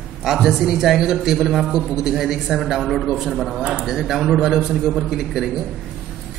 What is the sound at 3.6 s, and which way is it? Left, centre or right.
Speech, centre.